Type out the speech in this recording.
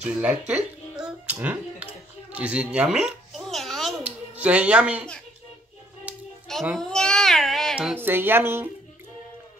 Do you like it? Mm? Is it yummy? Say yummy. Say yummy.